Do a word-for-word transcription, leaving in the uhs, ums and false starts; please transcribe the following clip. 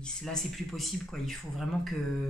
Là, c'est plus possible, quoi. Il faut vraiment que...